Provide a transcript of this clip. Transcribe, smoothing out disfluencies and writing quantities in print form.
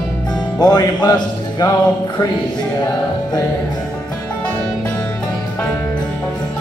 Boy, you must have gone crazy out there.